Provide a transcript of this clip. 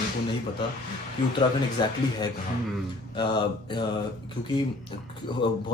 को नहीं पता कि उत्तराखंड एग्जैक्टली है कहाँ, क्योंकि बहुत।